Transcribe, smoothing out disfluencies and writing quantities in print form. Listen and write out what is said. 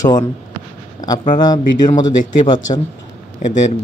আপনারা ভিডিওর মধ্যে দেখতেই পাচ্ছেন এদের।